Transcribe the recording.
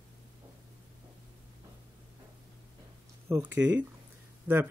Okay, the